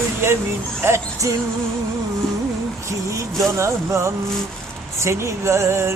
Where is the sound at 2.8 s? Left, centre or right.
Right.